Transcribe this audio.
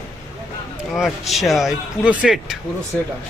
আচ্ছা, এই পুরো সেট? পুরো সেট আছে।